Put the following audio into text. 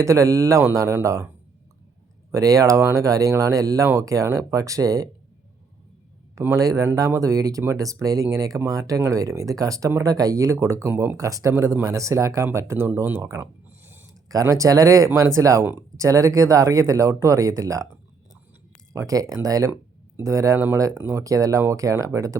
എല്ലാം ഒന്നാണ് കണ്ടോ, ഒരേ അളവാണ്, കാര്യങ്ങളാണ്, എല്ലാം ഓക്കെയാണ്. പക്ഷേ നമ്മൾ രണ്ടാമത് മേടിക്കുമ്പോൾ ഡിസ്പ്ലേയിൽ ഇങ്ങനെയൊക്കെ മാറ്റങ്ങൾ വരും. ഇത് കസ്റ്റമറുടെ കയ്യിൽ കൊടുക്കുമ്പം കസ്റ്റമർ ഇത് മനസ്സിലാക്കാൻ പറ്റുന്നുണ്ടോ എന്ന് നോക്കണം. കാരണം ചിലർ മനസ്സിലാവും, ചിലർക്ക് ഇത് അറിയത്തില്ല, ഒട്ടും അറിയത്തില്ല. ഓക്കെ, എന്തായാലും ഇതുവരെ നമ്മൾ നോക്കിയതെല്ലാം ഓക്കെയാണ്. അപ്പോൾ എടുത്ത്.